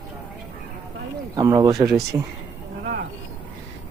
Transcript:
আমরা বসে রয়েছি।